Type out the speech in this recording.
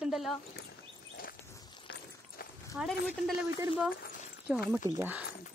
ഉണ്ടല്ലോ, ആടെ വീട്ടുണ്ടല്ലോ. വീട്ടിൽ വരുമ്പോ ഓർമ്മക്കില്ല.